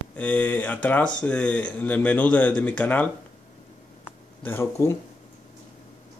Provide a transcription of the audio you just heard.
Atrás, en el menú de mi canal de Roku.